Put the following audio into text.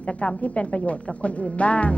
จกรรมที่เป็นประโยชน์กับคนอื่นบ้าง